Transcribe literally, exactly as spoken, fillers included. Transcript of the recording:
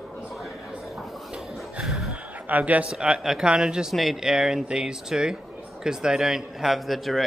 I guess I, I kind of just need air in these two because they don't have the direct.